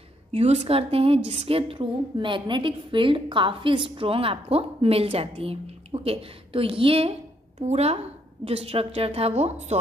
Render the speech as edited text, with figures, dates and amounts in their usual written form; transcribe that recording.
Use करते हैं, जिसके through magnetic field काफ़ी स्ट्रॉन्ग आपको मिल जाती है। ओके, तो ये पूरा जो स्ट्रक्चर था वो।